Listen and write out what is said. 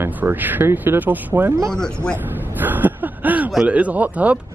Going for a cheeky little swim. Oh no, it's wet. Well, it is a hot tub.